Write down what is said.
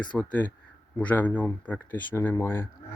Кислоти вже в ньому практично немає.